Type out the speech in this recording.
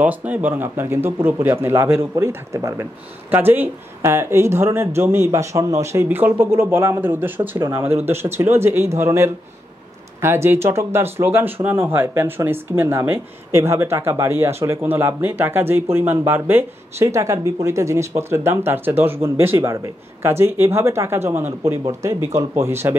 Loss নয়, বরং আপনার কিন্তু পুরোপুরি আপনি লাভের উপরেই থাকতে পারবেন। কাজেই এই ধরনের জমি বা স্বর্ণ সেই বিকল্পগুলো বলা আমাদের উদ্দেশ্য ছিল না। আমাদের উদ্দেশ্য ছিল যে এই ধরনের যেই চটকদার স্লোগান শোনানো হয় পেনশন স্কিমের নামে, এভাবে টাকা বাড়িয়ে আসলে কোনো লাভ নেই। টাকা যেই পরিমাণ বাড়বে সেই টাকার বিপরীতে জিনিসপত্রের দাম তার চেয়ে 10 গুণ বেশি বাড়বে। কাজেই এভাবে টাকা জমানোর পরিবর্তে বিকল্প হিসাবে।